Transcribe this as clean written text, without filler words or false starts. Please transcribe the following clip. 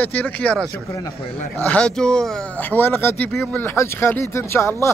لك يا رجل. شكرا أخويا، الله يرحمك. هادو أحوال غادي بهم الحاج خالد ان شاء الله.